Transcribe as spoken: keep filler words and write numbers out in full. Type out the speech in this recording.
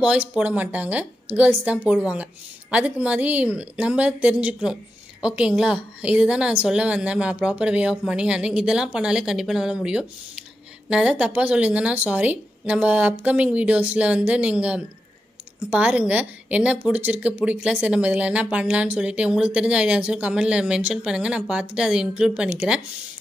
Boys போட மாட்டாங்க, girls தான் போடுவாங்க. அதுக்கு மாதிரி நம்ம தெரிஞ்சுக்கணும், ஓகேங்களா? இதுதான் நான் சொல்ல வந்தேன். நான் proper way of money handling இதெல்லாம் பண்ணாலே கண்டிப்பாக நம்மளால முடியும். நான் எதாவது தப்பாக சொல்லியிருந்தேன்னா சாரி. நம்ம அப்கமிங் வீடியோஸில் வந்து நீங்கள் பாருங்கள், என்ன பிடிச்சிருக்கு பிடிக்கல, சரி நம்ம இதில் என்ன பண்ணலான்னு சொல்லிட்டு உங்களுக்கு தெரிஞ்ச ஐடியாஸும் கமெண்டில் மென்ஷன் பண்ணுங்கள். நான் பார்த்துட்டு அதை இன்க்ளூட் பண்ணிக்கிறேன்.